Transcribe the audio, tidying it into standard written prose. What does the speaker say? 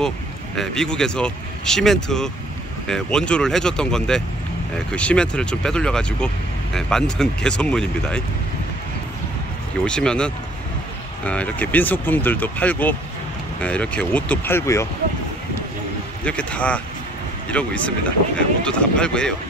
미국에서 시멘트 원조를 해줬던 건데 그 시멘트를 좀 빼돌려 가지고 만든 개선문입니다. 여기 오시면은 이렇게 민속품들도 팔고 이렇게 옷도 팔고요. 이렇게 다 이러고 있습니다. 옷도 다 팔고 해요.